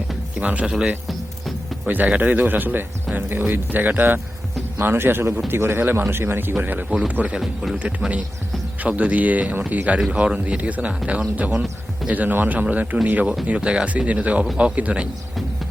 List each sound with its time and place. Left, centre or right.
0.3 s speech: right
0.6 s speech: centre
1.0 s music: centre
1.9 s speech: right
7.3 s speech: centre
7.8 s speech: right
10.0 s speech: centre